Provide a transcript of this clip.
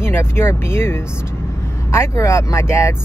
You know, if you're abused, I grew up, my dad's